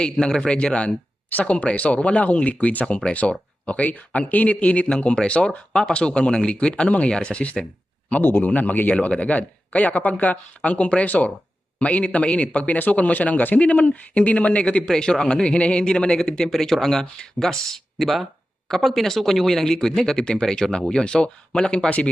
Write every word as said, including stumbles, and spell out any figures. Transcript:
Ng refrigerant sa compressor. Wala hong liquid sa compressor. Okay? Ang init-init ng compressor, papasukan mo ng liquid, ano mangyayari sa system? Mabubulunan, magyayelo agad-agad. Kaya kapag ka ang compressor, mainit na mainit, pag pinasukan mo siya ng gas, hindi naman hindi naman negative pressure ang ano eh, hindi, hindi naman negative temperature ang uh, gas, di ba? Kapag pinasukan niyo ho yan ng liquid, negative temperature na ho yun. So, malaking possibility.